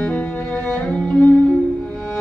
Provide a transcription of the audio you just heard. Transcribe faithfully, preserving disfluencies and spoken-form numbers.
(no speech)